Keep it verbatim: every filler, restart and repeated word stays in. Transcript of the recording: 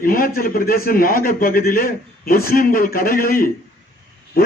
இமாச்சல பிரதேச நாகர் பகுதியிலே முஸ்லிம்கள் கடைகளை.